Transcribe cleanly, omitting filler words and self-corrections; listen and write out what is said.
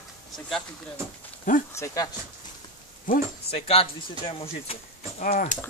Секач ми треба. А? Секач. Какво? Секач, ди си треба можици. А.